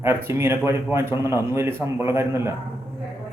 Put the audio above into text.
ഇറച്ചി മീനൊക്കെ വാങ്ങിച്ചോണ്ടെന്നുണ്ട്. അതൊന്നും വലിയ സംഭവമുള്ള കാര്യമൊന്നുമല്ല.